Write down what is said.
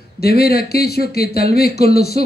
De ver aquello que tal vez con los ojos